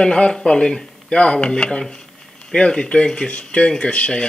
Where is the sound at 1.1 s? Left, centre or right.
Left.